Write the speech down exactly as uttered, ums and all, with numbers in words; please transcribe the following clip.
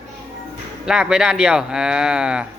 ลากไปด้านเดียวอ่า